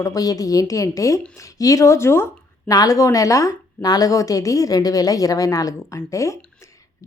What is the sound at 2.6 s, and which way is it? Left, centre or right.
Speech, left.